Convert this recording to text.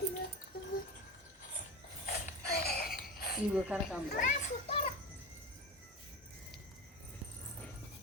ఇదిగో కనకాంబరాలు.